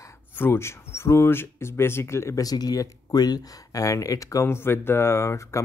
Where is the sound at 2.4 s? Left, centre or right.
Left.